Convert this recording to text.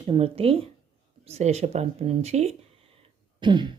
విష్ణుమూర్తి శేషపాన్పు నుంచి.